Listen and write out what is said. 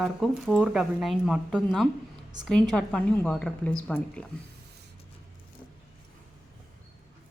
இருக்கும். 499 மட்டும்தான். ஸ்க்ரீன்ஷாட் பண்ணி உங்கள் ஆர்டர் ப்ளேஸ் பண்ணிக்கலாம்.